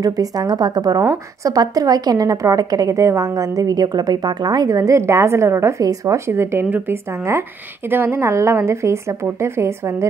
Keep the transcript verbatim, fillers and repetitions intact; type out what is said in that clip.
Rupees தாங்க பார்க்க போகிறோம். ஸோ பத்து ரூபாய்க்கு என்னென்ன ப்ராடக்ட் கிடைக்குது வாங்க வந்து வீடியோக்குள்ளே போய் பார்க்கலாம். இது வந்து டேசலரோட ஃபேஸ் வாஷ். இது டென் ருபீஸ் தாங்க. இதை வந்து நல்லா வந்து ஃபேஸில் போட்டு ஃபேஸ் வந்து